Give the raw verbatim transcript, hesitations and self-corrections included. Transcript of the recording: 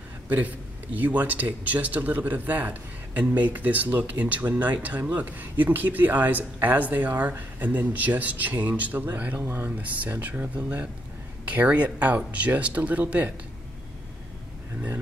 But if you want to take just a little bit of that and make this look into a nighttime look, you can keep the eyes as they are and then just change the lip. Right along the center of the lip. Carry it out just a little bit. And then